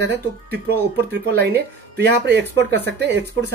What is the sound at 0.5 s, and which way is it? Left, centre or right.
Speech, right.